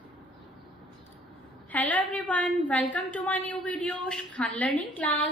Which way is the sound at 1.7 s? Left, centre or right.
Centre.